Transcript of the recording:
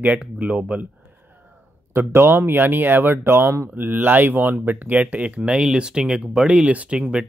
Global. तो Dom यानी एवरडॉम live on Bitget, एक नई लिस्टिंग, एक बड़ी लिस्टिंग।